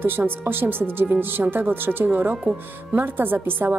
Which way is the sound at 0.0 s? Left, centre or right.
Right.